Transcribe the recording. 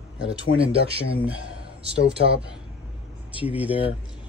Got a twin induction stovetop, TV there.